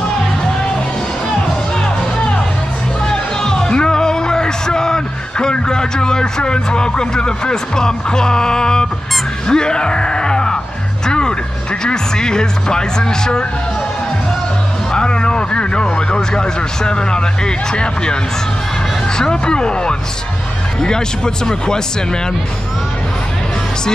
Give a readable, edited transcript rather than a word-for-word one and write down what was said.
No way, Sean! Congratulations! Welcome to the Fist Bump Club! Yeah! Dude, did you see his Bison shirt? I don't know if you know, but those guys are 7 out of 8 champions. Champions! You guys should put some requests in, man. See